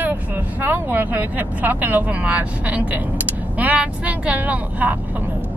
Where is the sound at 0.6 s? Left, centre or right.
Right.